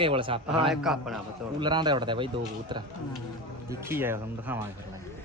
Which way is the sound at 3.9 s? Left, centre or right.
Centre.